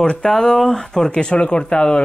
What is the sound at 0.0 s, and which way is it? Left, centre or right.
Speech, centre.